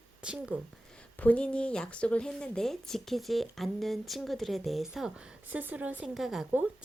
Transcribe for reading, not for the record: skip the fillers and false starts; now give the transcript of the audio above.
친구, 본인이 약속을 했는데 지키지 않는 친구들에 대해서 스스로 생각하고.